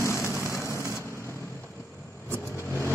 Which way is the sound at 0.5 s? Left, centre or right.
Left.